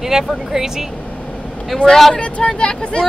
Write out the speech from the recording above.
Isn't that freaking crazy? And we're out. It turns out because